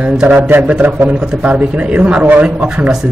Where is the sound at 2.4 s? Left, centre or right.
Centre.